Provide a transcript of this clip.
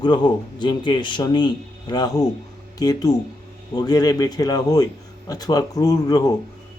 ગ્રહો જેમ કે શનિ, રાહુ, કેતુ વગેરે બેઠેલા હોય અથવા ક્રૂર ગ્રહો.